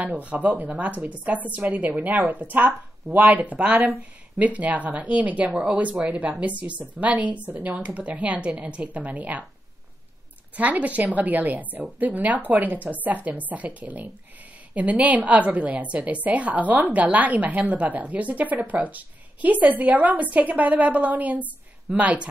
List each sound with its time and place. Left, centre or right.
0.0 s a woman's voice: right
10.5 s a woman's voice: right